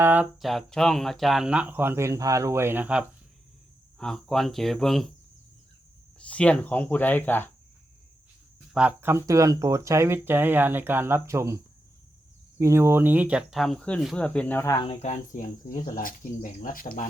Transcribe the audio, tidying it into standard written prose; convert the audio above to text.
บจากช่องอาจารย์นครเพ็ญพารวยนะครับ ก่อนเจอเบิง เสี้ยนของผู้ใดกะ ฝากคำเตือนโปรดใช้วิจารณญาณในการรับชม วิดีโอนี้จัดทำขึ้นเพื่อเป็นแนวทางในการเสี่ยงซื้อสลากกินแบ่งรัฐบาล